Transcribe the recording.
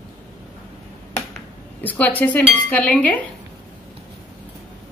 इसको अच्छे से मिक्स कर लेंगे।